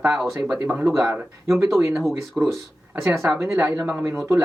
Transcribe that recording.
Tao sa iba't ibang lugar yung bituin na hugis krus. At sinasabi nila ilang mga minuto.